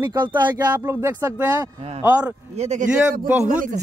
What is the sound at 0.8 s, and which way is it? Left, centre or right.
Speech, right.